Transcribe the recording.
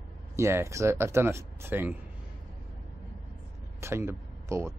Yeah, because I've done a thing. Kind of bored.